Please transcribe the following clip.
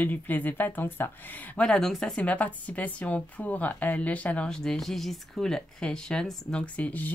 Lui plaisait pas tant que ça. Voilà, donc ça c'est ma participation pour le challenge de Gigi School Creations. Donc c'est